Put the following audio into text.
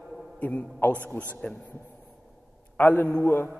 im Ausguss enden. Alle nur.